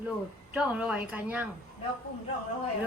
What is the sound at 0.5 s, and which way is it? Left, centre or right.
Speech, centre.